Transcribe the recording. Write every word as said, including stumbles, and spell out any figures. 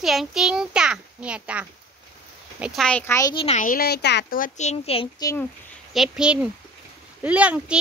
สียงจริงจ้ะเนี่ยจ้ะ ไม่ใช่ใครที่ไหนเลยจ้ะตัวจริงเสียงจริงยายพิน เรื่องจริง